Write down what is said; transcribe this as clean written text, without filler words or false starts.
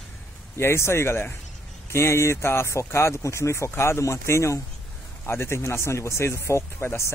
E é isso aí, galera. Quem aí tá focado, continue focado, mantenham a determinação de vocês, o foco que vai dar certo.